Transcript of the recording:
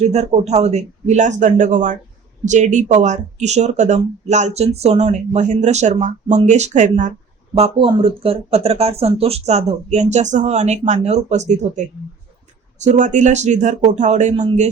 Shridhar Kothawade, Vilas Dandgawal, J. D. Pawar, Kishor Kadam, Lalchand Sonawane, Mahendra Sharma, Mangesh Khairnar, Bapu Amrutkar, पत्रकार संतोष जाधव यांच्यासह अनेक मान्यवर उपस्थित होते. सुरुवातीला श्रीधर कोठावडे, मंगेश.